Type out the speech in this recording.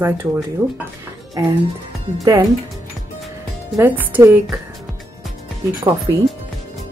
I told you. And then let's take the coffee.